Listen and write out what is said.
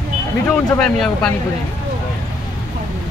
मिठो हुन्छ म्याम यहाँको पानीपुरी।